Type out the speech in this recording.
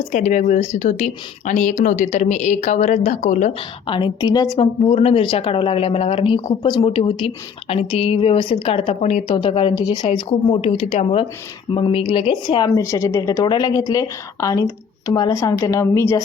Carry bag व्यवस्थित होती आणि एक नव्हती, तर मी एकावरच दाखवलं आणि तीनच मग पूर्ण मिरच्या काढावं लागल्या मला, कारण ही खूपच मोठी होती आणि ती व्यवस्थित काढता पण येत नव्हतं, कारण तिची साईज खूप मोठी होती. त्यामुळं मग मी लगेच ह्या मिरच्याचे देठं तोडायला घेतले आणि तुम्हाला सांगते ना, मी जास्त.